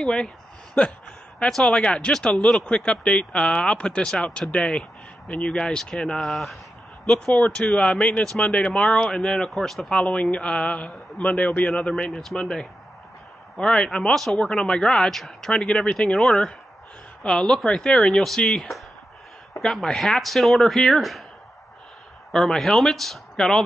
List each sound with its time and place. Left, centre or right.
0.0 s speech: centre
1.5 s a man's voice: centre
6.2 s speech: centre
7.3 s a man's voice: centre
15.6 s speech: centre
22.3 s speech: centre